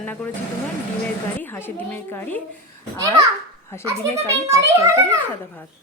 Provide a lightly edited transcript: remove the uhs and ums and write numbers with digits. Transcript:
রান্না করেছি তোমার ডিমের কারি, হাঁসের ডিমের কারি, আর হাঁসের ডিমের কারি, পাঁচ তরকারি আর সাদা ভাত।